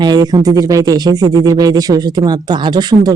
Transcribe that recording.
আর দেখুন দিদির বাড়িতে এসেছি, দিদির বাড়িতে সরস্বতী মা তো আরো সুন্দর।